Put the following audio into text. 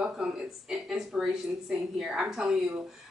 Welcome. It's inspiration. Same here. I'm telling you,